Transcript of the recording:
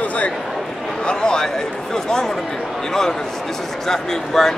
Feels like, I don't know, it feels normal to me, you know, because this is exactly where I